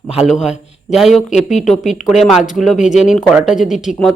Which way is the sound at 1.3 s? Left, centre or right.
Left.